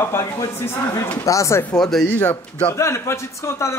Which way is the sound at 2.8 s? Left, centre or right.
Left.